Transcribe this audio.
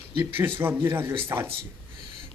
I przysłał mi radiostację.